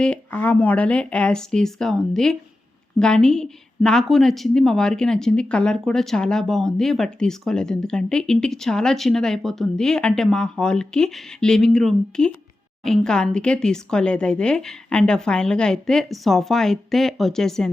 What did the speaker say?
ఆ మోడలే యాజ్ టీజ్గా ఉంది. గానీ నాకు నచ్చింది, మా వారికి నచ్చింది. కలర్ కూడా చాలా బావుంది. బట్ తీసుకోలేదు. ఎందుకంటే ఇంటికి చాలా చిన్నదయిపోతుంది. అంటే మా హాల్కి, లివింగ్ రూమ్కి ఇంకా అందుకే తీసుకోలేదయితే. అండ్ ఫైనల్గా అయితే సోఫా అయితే వచ్చేసింది.